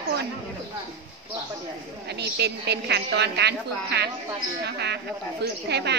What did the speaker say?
คน อันนี้เป็นขั้นตอนการฝึกหัดนะคะ ฝึกไทบ้า